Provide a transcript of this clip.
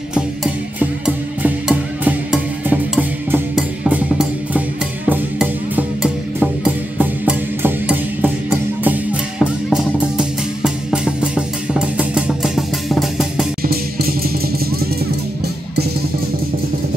(no speech)